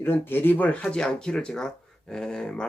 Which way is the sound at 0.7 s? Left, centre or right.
Centre.